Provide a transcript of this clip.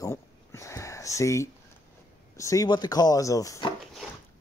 See what the cause of.